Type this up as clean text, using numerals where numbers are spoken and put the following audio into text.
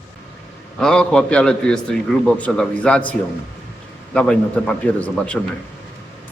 O chłopie, ale ty jesteś grubo przed awizacją. Dawaj no te papiery, zobaczymy.